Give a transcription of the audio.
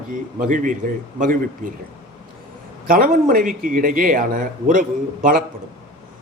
மகிழ்வீர்கள், மகிழ்விப்பீர்கள். கணவன் மனைவிக்கு இடையேயான உறவு பலப்படும்.